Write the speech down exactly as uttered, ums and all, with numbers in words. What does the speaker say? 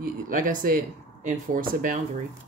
Like I said, enforce a boundary.